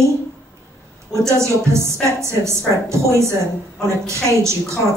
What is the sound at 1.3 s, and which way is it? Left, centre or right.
A woman's voice, right.